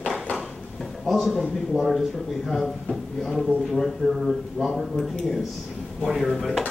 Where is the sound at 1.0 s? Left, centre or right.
Centre.